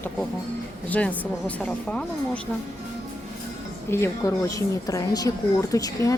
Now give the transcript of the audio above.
Такого джинсового сарафану можна. Є вкорочені тренчі, курточки.